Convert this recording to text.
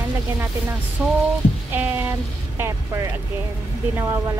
Lagyan natin ng salt and pepper again. Hindi nawawala.